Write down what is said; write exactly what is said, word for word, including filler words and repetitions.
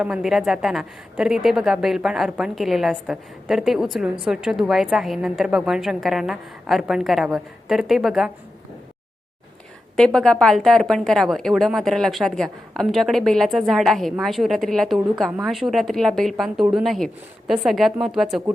मंदिरात जाताना तर तिथे बघा बेलपान अर्पण केलेलं असतं, तर ते उचलून स्वच्छ धुवायचं आहे, नंतर भगवान शंकरांना अर्पण करावं. तर ते बघा ते बघा पालथं अर्पण करावं, एवढं मात्र लक्षात घ्या. आमच्याकडे बेलाचं झाड आहे, महाशिवरात्रीला तोडू का? महाशिवरात्रीला बेलपान तोडू नये. तर सगळ्यात महत्त्वाचं.